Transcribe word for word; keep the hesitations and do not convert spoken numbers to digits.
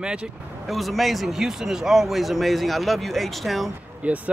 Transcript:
Magic? It was amazing. Houston is always amazing. I love you, H-Town. Yes, sir.